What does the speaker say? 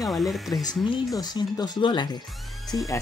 A valer 3.200 dólares. Sí,